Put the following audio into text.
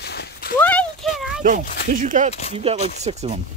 Why can't I? Go, because you got like 6 of them.